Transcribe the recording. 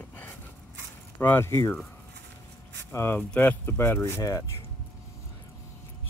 Right here, that's the battery hatch.